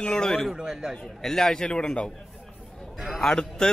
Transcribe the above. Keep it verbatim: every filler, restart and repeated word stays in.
നിങ്ങളിവിടെ വരും? എല്ലാ ആഴ്ചയിലും. എല്ലാ ആഴ്ചയിലും ഇവിടെ ഉണ്ടാവും. അടുത്ത.